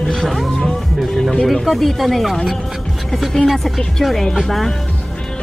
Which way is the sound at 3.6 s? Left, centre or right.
Centre.